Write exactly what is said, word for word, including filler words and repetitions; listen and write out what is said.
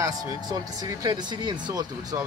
Last week, sold the C D, played the C D and sold it, which is always